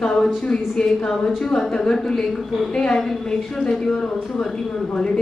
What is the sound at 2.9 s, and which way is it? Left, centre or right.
A woman's voice, centre.